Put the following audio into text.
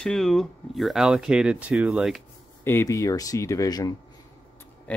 2, you're allocated to like A, B, or C division.